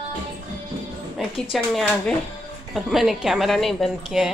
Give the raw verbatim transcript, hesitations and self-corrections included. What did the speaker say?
मैं किचन में आ गई और मैंने कैमरा नहीं बंद किया है।